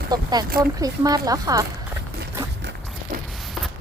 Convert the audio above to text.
ตกแต่งต้นคริสต์มาสแล้วค่ะ